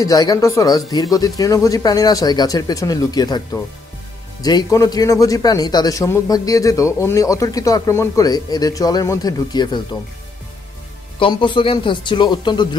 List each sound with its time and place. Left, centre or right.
0.0 s speech: centre
11.1 s speech: centre